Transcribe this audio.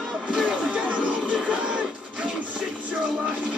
Get it off the tank! No shit, Sherlock!